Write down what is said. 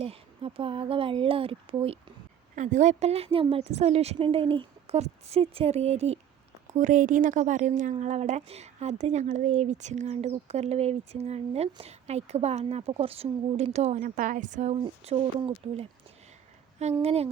അപ്പോൾ ആകെ വെള്ളം ഏറിപ്പോയി. അത് കുഴപ്പമില്ല, നമ്മളടുത്ത് സൊല്യൂഷൻ ഉണ്ടായിനി. കുറച്ച് ചെറിയരി, കുറേരി എന്നൊക്കെ പറയും ഞങ്ങളവിടെ. അത് ഞങ്ങൾ വേവിച്ചെങ്ങാണ്ട് കുക്കറിൽ വേവിച്ചെങ്ങാണ്ട് അതിക്ക് പാർന്ന് അപ്പോൾ കുറച്ചും കൂടി തോനെ പായസവും ചോറും കിട്ടൂലേ. അങ്ങനെ.